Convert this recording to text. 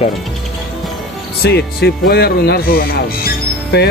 Claro. Sí, sí puede arruinar su ganado.